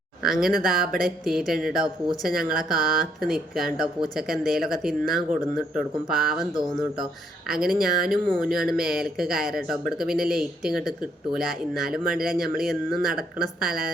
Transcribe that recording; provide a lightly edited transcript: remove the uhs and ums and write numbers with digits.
അങ്ങനെ ദാ ഇവിടെ എത്തിയിട്ടുണ്ട് കേട്ടോ. പൂച്ച ഞങ്ങളെ കാത്ത് നിൽക്കുക കേട്ടോ. പൂച്ചക്ക് എന്തെങ്കിലുമൊക്കെ തിന്നാൻ കൊടുന്നിട്ട് കൊടുക്കും, പാവം തോന്നും കേട്ടോ. അങ്ങനെ ഞാനും മോനുമാണ് മേലേക്ക് കയറി കേട്ടോ. ഇവിടേക്ക് പിന്നെ ലൈറ്റ് ഇങ്ങോട്ട് കിട്ടൂല. എന്നാലും വേണ്ടില്ല, നമ്മൾ എന്നും നടക്കണ സ്ഥലം.